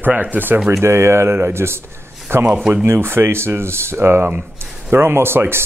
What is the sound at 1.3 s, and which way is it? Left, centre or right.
A man's voice, right.